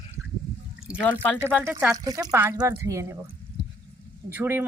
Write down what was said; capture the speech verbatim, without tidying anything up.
জল পাল্টে পাল্টে চার থেকে পাঁচবার ধুয়ে নেব। ঝুড়ির।